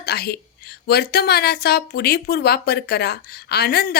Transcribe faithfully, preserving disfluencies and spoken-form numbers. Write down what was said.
आहे. वर्तमानाचा पुरेपूर वापर करा. आनंद.